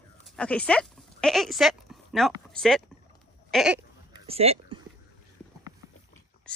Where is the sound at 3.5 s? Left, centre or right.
Centre.